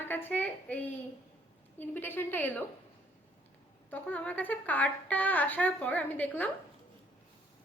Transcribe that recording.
আমার কাছে এই ইনভিটেশনটা এলো, তখন আমার কাছে কার্ডটা আসার পর আমি দেখলাম।